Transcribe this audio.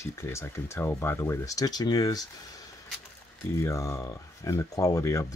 Cheapcase. I can tell by the way the stitching is, and the quality of